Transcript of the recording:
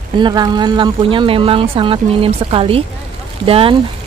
Penerangan lampunya memang sangat minim sekali dan